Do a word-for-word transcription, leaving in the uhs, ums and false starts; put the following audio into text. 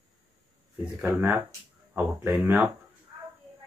Physical map, outline map.